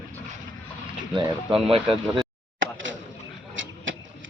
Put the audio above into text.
না, তন্ময়টা ধরে।